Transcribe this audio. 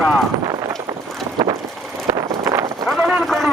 முதலில் கொடி.